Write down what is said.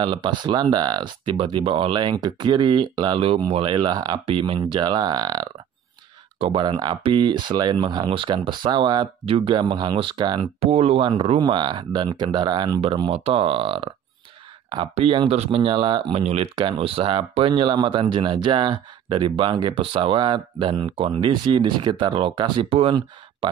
Lepas landas, tiba-tiba oleng ke kiri, lalu mulailah api menjalar. Kobaran api selain menghanguskan pesawat, juga menghanguskan puluhan rumah dan kendaraan bermotor. Api yang terus menyala menyulitkan usaha penyelamatan jenazah dari bangkai pesawat dan kondisi di sekitar lokasi pun.